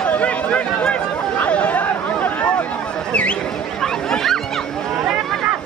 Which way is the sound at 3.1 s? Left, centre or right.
Centre.